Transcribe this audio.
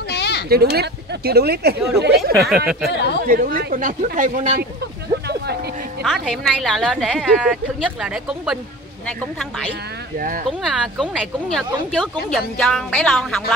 Chưa đủ clip, chưa đủ clip. Chưa đủ clip hả? Chưa đủ clip cô Năm, thêm cô Năm. Đó thì hôm nay là lên để thứ nhất là để cúng binh, nay cúng tháng 7. Dạ. Cúng này cúng trước cúng giùm cho bé Lon Hồng.